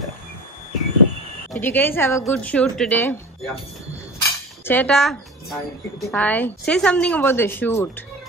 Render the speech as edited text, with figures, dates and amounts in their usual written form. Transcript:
Did you guys have a good shoot today? Yeah. Cheta? Hi. Hi. Say something about the shoot.